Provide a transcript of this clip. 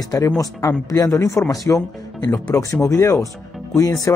Estaremos ampliando la información en los próximos videos. Cuídense.